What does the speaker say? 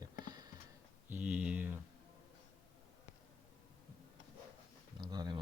І на даний